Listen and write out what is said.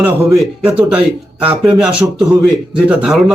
হবে, এতটাই প্রেমে আসক্ত হবে, যেটা ধারণা।